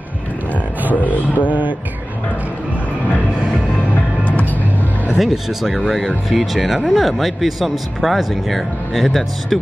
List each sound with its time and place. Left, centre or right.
0.9 s a sound: left
1.5 s speech: right
4.2 s music: left
5.1 s speech: centre